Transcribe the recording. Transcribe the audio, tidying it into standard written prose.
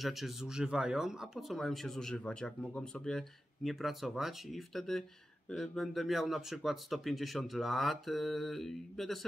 Rzeczy zużywają, a po co mają się zużywać, jak mogą sobie nie pracować i wtedy będę miał na przykład 150 lat i będę sobie